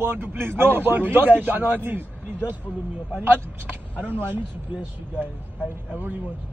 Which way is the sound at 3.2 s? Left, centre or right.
Right.